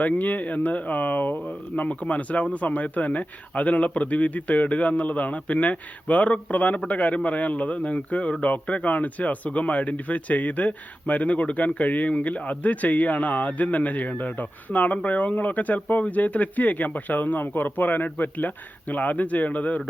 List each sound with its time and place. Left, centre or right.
0.0 s a man's voice: left